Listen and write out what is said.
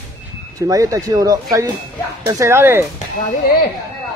ခြေမရဲ့တက်ချင်းကိုတော့စိုက်တဆယ်ထားတယ် လာသေးတယ်။